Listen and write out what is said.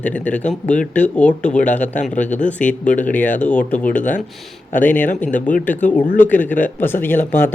தெரிந்திருக்கும். வீட்டு ஓட்டு வீடாகத்தான் இருக்குது. சீட் வீடு கிடையாது, ஓட்டு வீடு தான். அதே நேரம் இந்த வீட்டுக்கு உள்ளுக்கு இருக்கிற வசதிகளை பார்த்தா.